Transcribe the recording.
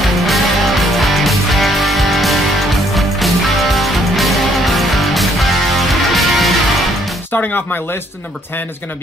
Starting off my list, number 10 is going to